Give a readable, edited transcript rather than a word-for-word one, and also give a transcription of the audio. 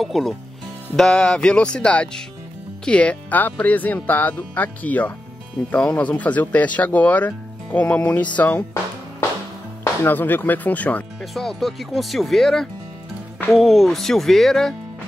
Cálculo da velocidade, que é apresentado aqui, ó. Então nós vamos fazer o teste agora com uma munição e nós vamos ver como é que funciona. Pessoal, tô aqui com o Silveira. O Silveira